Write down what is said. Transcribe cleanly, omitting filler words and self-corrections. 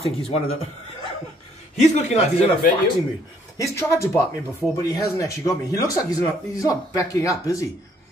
Think he's one of the... He's looking like he's in a fighting mood. He's tried to bite me before, but he hasn't actually got me. He looks like he's not backing up, is he?